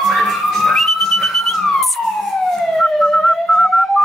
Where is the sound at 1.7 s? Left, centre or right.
Centre.